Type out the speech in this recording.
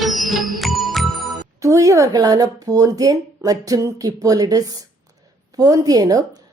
தூயவர்களான போந்தியன் மற்றும் கிப்போலிடஸ். போந்தியனோ